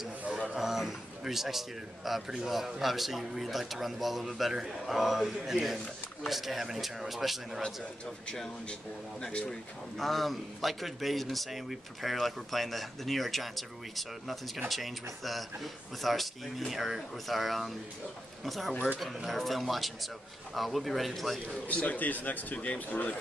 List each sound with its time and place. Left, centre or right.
0.6 s a man's voice: centre
9.9 s a man's voice: centre
21.6 s a man's voice: left